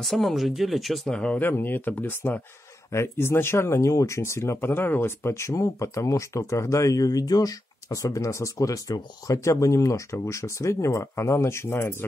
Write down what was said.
На самом же деле, честно говоря, мне эта блесна изначально не очень сильно понравилась. Почему? Потому что когда ее ведешь, особенно со скоростью хотя бы немножко выше среднего, она начинает